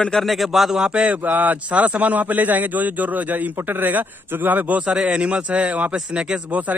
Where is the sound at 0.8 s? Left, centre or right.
Centre.